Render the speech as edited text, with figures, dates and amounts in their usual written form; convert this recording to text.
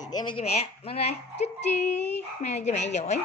Đem đi cho mẹ, mang đây. Chích chi, mang đi cho mẹ giỏi.